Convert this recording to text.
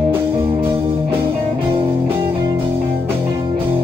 (no speech)